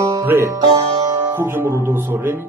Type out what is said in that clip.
ره. کوکمون رو دو سل ره.